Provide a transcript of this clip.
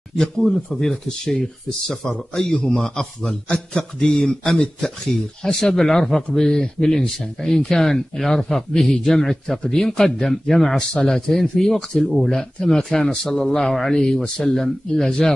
يقول فضيلة الشيخ: في السفر أيهما أفضل، التقديم أم التأخير؟ حسب الأرفق بالإنسان، فإن كان الأرفق به جمع التقديم قدم، جمع الصلاتين في وقت الأولى، كما كان صلى الله عليه وسلم إذا زاغ.